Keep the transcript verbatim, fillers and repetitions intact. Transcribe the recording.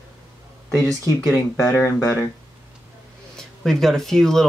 They just keep getting better and better. We've got a few little